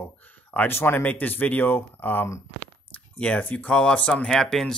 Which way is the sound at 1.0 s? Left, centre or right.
Left.